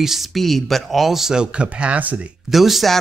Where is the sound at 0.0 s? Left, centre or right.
Centre.